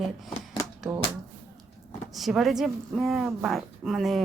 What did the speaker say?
তো সেবারে যে মানে।